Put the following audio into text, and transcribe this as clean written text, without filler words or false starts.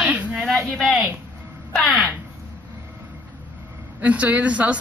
係啦，預備，扮。仲要隻手。